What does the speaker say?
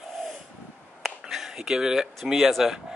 He gave it to me as a